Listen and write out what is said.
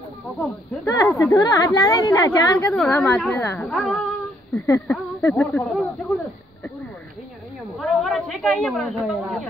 तो दूर हाथ लगा ही नहीं ना, चांद का तो होगा हाथ में ना।